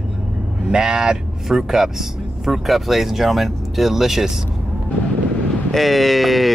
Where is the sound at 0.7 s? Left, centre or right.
Centre.